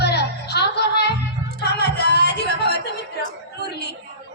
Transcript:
बरं, हा कोण आहे? हा माझा जीवाभावाचा मित्र मुरली.